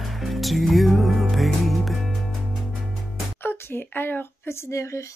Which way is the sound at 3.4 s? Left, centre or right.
Left.